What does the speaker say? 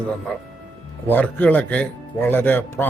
തന്നത്. വർക്കുകളൊക്കെ വളരെ.